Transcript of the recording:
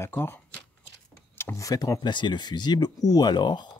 D'accord? Vous faites remplacer le fusible ou alors,